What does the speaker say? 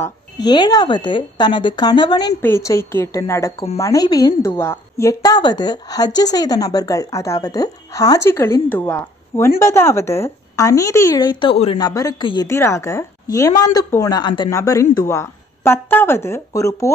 ஏழாவது, தனது கணவனின் பேச்சை கேட்டு நடக்கும் மனைவியின் துவா. எட்டாவது, ஹஜ் செய்த நபர்கள் அதாவது ஹாஜிகளின் துவா. ஒன்பதாவது, அநீதி இழைத்த ஒரு நபருக்கு எதிராக ஏமாந்து போன அந்த நபரின் துவா. பத்தாவது, ஒரு